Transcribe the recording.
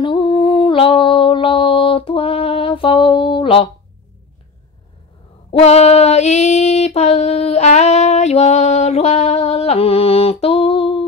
Nu lô lô thua phâu lò wa y phơ a yo lua lăng tu.